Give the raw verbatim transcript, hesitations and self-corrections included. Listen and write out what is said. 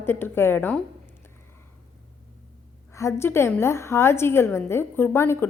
பார்த்துட்ருக்க இடம் ஹஜ்ஜு டைமில் ஹாஜிகள் வந்து குர்பானி.